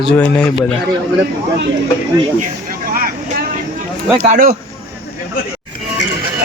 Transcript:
જોઈ નહીં બધા. ઓય કાઢો.